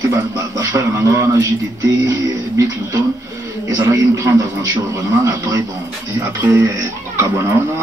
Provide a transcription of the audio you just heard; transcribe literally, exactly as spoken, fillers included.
Bafrère na nga wana, J D T, Bill Clinton, ezalaki une grande aventure vraiment. Après, bon, après kokabwana wana.